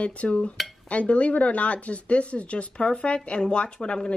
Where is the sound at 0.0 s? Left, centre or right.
Left.